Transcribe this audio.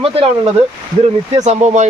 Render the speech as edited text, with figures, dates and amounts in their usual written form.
ാണുള്ളത്. ഇതൊരു നിത്യ സംഭവമായി.